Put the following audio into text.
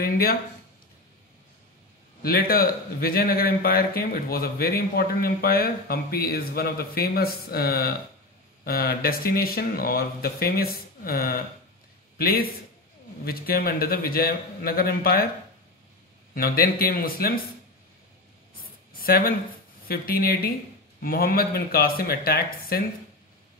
India. Later, Vijayanagar Empire came. It was a very important empire. Hampi is one of the famous destination or the famous place which came under the Vijayanagar Empire. Now then came Muslims. 715 AD, Muhammad bin Qasim attacked Sindh.